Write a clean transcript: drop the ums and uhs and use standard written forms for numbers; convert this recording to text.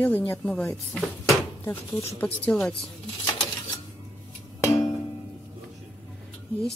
Белый не отмывается. Так что лучше подстилать. Есть.